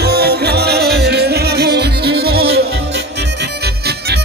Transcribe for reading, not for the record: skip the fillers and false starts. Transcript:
Kažeš tako ti mora.